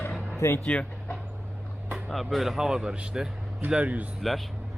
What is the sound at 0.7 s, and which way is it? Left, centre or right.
Speech, left.